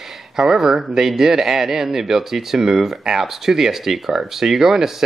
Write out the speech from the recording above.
However, they did add in the ability to move apps to the SD card. So you go into